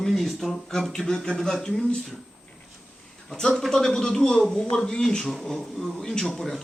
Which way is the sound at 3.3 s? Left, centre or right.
Centre.